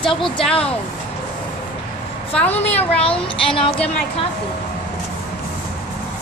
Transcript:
Double down. Follow me around and I'll get my copy.